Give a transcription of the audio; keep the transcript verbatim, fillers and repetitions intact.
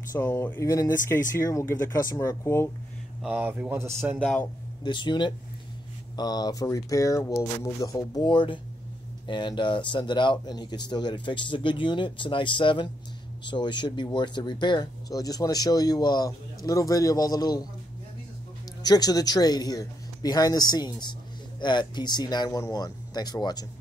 So even in this case here, we'll give the customer a quote. Uh, if he wants to send out this unit, uh, for repair, we'll remove the whole board and, uh, send it out, and he could still get it fixed. It's a good unit. It's an i seven, so it should be worth the repair. So I just wanna show you a little video of all the little tricks of the trade here behind the scenes at P C nine one one. Thanks for watching.